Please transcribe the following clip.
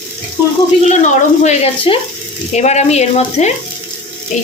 ফুলকপিগুলো নরম হয়ে গেছে। এবার আমি এর মধ্যে এই